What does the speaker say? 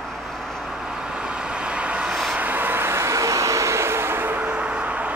(no speech)